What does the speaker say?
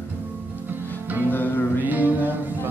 And the rain.